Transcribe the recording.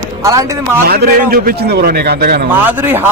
అలాంటిది మాధురి ఏం చూపించింది బ్రో నీకు అంతగానో? మాధురి.